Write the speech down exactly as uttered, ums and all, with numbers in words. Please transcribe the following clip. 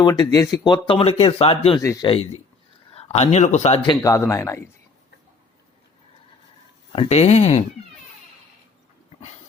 దేశికోత్తములకే సాధ్యం శిష్య ఇది, అన్యులకు సాధ్యం కాదు నాయన ఇది. అంటే.